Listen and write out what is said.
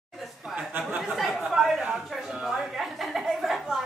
This quote. We'll just take a photo of Trish and Logan and they both like.